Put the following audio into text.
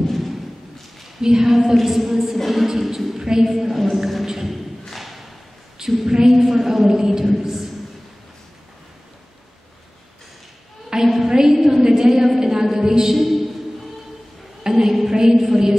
We have the responsibility to pray for our country, to pray for our leaders. I prayed on the day of inauguration, and I prayed for.